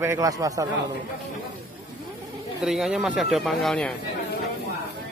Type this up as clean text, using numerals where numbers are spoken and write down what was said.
Kelas pasar teman-teman. Telinganya masih ada pangkalnya.